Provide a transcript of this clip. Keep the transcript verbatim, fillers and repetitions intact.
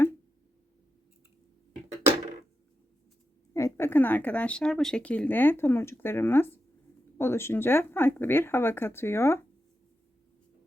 Evet, bakın arkadaşlar, bu şekilde tomurcuklarımız oluşunca farklı bir hava katıyor.